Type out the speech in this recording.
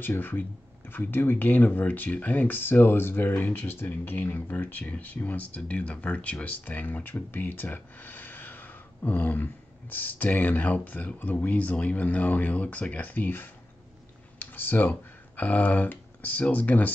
If we do, we gain a virtue. I think Syl is very interested in gaining virtue. She wants to do the virtuous thing, which would be to stay and help the weasel, even though he looks like a thief. So, Syl's gonna